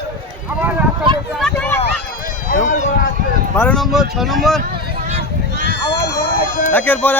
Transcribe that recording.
এবং 12 নম্বর, 6 নম্বর, একের পর।